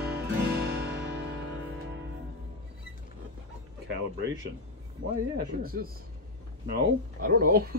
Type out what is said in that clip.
Calibration. Why, yeah, sure. What's this? No? I don't know.